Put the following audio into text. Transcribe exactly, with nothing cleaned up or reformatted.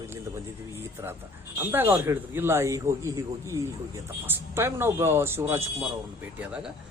ಇಲ್ಲಿಂದ ಬಂದಿದ್ದೀವಿ ಈ ಥರ ಅಂತ ಅಂದಾಗ ಅವ್ರು ಹೇಳಿದ್ರು, ಇಲ್ಲ, ಈಗ ಹೋಗಿ, ಹೀಗೆ ಹೋಗಿ, ಈಗ ಹೋಗಿ ಅಂತ. ಫಸ್ಟ್ ಟೈಮ್ ನಾವು ಬ- ಶಿವರಾಜ್ ಕುಮಾರ್ ಅವ್ರನ್ನ ಭೇಟಿಯಾದಾಗ.